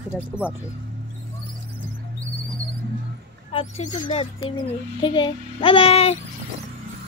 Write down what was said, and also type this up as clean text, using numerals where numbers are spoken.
फिर बाप रे। आपसे तो डरती भी नहीं। ठीक है, बाय बाय।